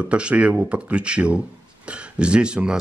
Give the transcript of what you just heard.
Так что я его подключил. Здесь у нас